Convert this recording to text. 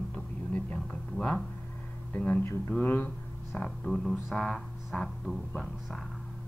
Untuk unit yang kedua dengan judul Satu Nusa Satu Bangsa.